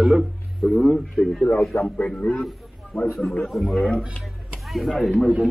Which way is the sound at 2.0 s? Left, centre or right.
Left.